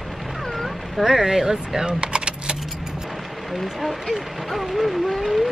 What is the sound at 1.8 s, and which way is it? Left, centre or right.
Keys jangling, right.